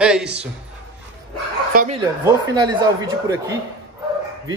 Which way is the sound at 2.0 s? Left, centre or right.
Centre.